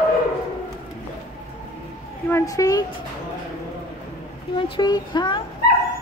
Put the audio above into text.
You want a treat? You want a treat, huh?